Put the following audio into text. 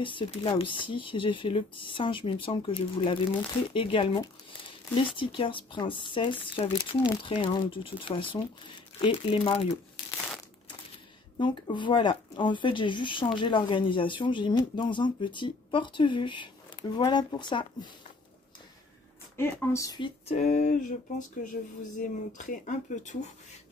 Celui-là aussi, j'ai fait le petit singe, mais il me semble que je vous l'avais montré également. Les stickers princesse, j'avais tout montré hein, de toute façon. Et les Mario. Donc voilà, en fait j'ai juste changé l'organisation, j'ai mis dans un petit porte-vue. Voilà pour ça. Et ensuite, je pense que je vous ai montré un peu tout.